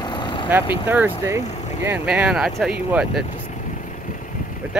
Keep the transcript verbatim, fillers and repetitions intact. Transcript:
Happy Thursday. Again, man, I tell you what, that just with